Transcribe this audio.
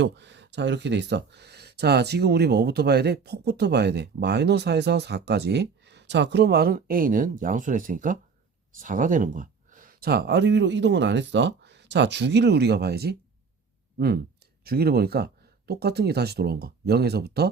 자, 이렇게 돼 있어. 자, 지금 우리 뭐부터 봐야 돼? 폭부터 봐야 돼. 마이너스 4에서 4까지. 자, 그럼 말은 A는 양수를 했으니까 4가 되는 거야. 자, 아래 위로 이동은 안 했어. 자, 주기를 우리가 봐야지. 주기를 보니까 똑같은 게 다시 돌아온 거. 0에서부터.